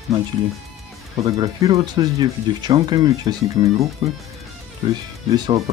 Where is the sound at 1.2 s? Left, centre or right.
Centre.